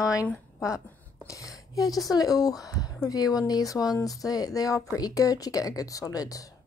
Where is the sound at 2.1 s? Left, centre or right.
Left.